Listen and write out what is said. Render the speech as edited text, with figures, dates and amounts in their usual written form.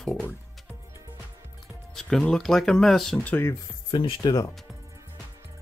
Forward. It's going to look like a mess until you've finished it up.